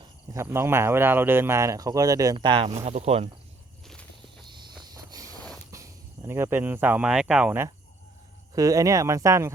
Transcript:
นะครับน้องหมาเวลาเราเดินมาเนี่ยเขาก็จะเดินตามนะครับทุกคน อันนี้ก็เป็นเสาไม้เก่านะ คือไอเนี้ยมันสั้น